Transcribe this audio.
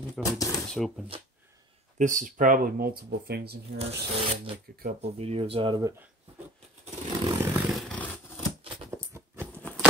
Let me go ahead and get this open. This is probably multiple things in here, so I'll make a couple of videos out of it.